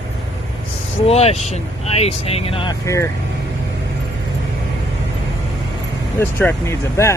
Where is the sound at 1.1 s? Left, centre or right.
Left.